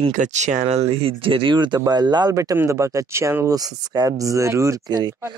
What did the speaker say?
का चैनल ही जरूर दबाए, लाल बटन दबाकर चैनल को सब्सक्राइब जरूर करें।